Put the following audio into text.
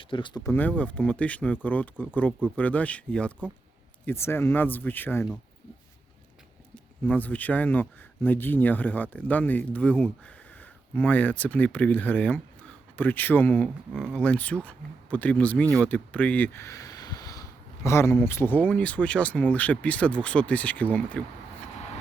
Чотирьохступеневою автоматичною коробкою передач Ятко. І це надзвичайно, надзвичайно надійні агрегати. Даний двигун має цепний привід ГРМ, причому ланцюг потрібно змінювати при гарному обслуговуванні своєчасному лише після 200 тисяч кілометрів.